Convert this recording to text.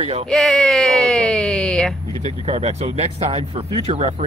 We go. Yay! You can take your car back. So next time, for future reference.